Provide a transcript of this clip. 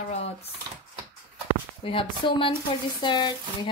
Carrots. We have suman for dessert. We